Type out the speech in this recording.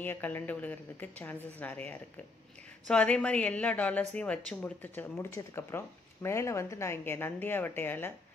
கலண்டு விழுகிறதுக்கு சான்சஸ் நிறையா இருக்குது. ஸோ அதே மாதிரி எல்லா டாலர்ஸையும் வச்சு முடிச்சதுக்கப்புறம் மேலே வந்து நான் இங்கே நந்தியா வட்டையால்.